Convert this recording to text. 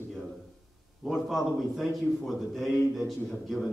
Together. Lord Father, we thank you for the day that you have given.